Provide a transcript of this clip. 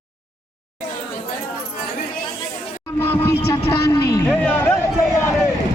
మాఫీ చట్టాన్ని.